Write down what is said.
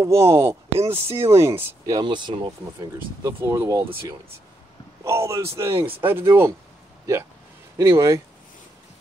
Wall and the ceilings. Yeah, I'm listing them off my fingers. The floor, the wall, the ceilings. All those things. I had to do them. Yeah. Anyway.